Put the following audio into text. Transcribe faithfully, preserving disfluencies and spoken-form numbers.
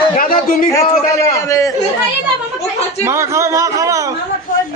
দাদা তুমি খাও দাদা। মা খাওয়া, মা খাওয়া।